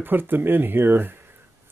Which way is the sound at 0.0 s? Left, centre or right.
Right.